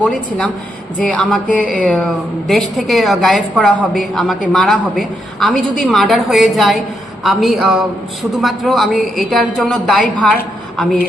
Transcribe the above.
বলেছিলাম যে আমাকে দেশ থেকে গায়েব করা হবে, আমাকে মারা হবে। আমি যদি মার্ডার হয়ে যাই, আমি শুধুমাত্র আমি এটার জন্য দায়ভার আমি।